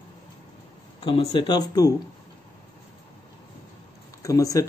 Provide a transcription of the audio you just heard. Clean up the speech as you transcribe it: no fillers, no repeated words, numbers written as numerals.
comma set of 2 comma set.